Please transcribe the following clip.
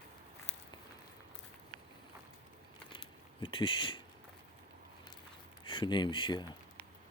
Müthiş. Şu neymiş ya?